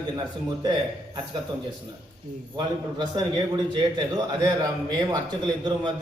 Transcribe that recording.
నరసింహమూర్తి అర్చకత్వం చేస్తున్నారు. వాళ్ళు ఇప్పుడు ప్రస్తుతానికి ఏ గుడి చేయట్లేదు. అదే మేము అర్చకులు ఇద్దరు మధ్య.